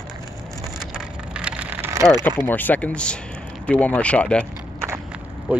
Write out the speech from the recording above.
All right, a couple more seconds. Do one more shot, Dad. We'll